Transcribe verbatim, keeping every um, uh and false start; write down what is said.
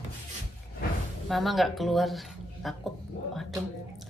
Mama nggak keluar, takut adem.